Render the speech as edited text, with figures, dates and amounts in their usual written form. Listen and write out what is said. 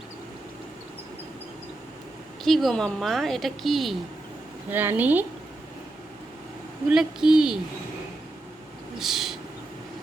কি গো মাম্মা, এটা কি? রানী, এগুলো কি? ইস।